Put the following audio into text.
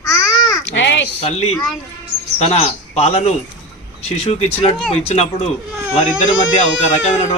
తల్లి తన పాలను శిశువుకి ఇచ్చినప్పుడు వారిద్దరి మధ్య ఒక రకమైనటువంటి.